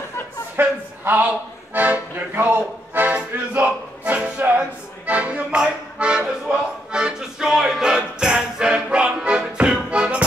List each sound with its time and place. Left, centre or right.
0.6 s music: right